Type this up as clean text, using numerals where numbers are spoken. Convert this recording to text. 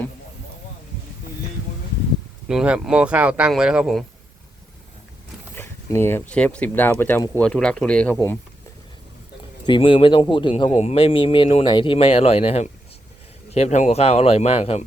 นู่นครับหม้อข้าวตั้งไว้แล้วครับผม นี่ครับเชฟ10ดาวประจำครัวทุลักทุเลครับผม ฝีมือไม่ต้องพูดถึงครับผม ไม่มีเมนูไหนที่ไม่อร่อยนะครับ เชฟทำกับข้าวอร่อยมากครับ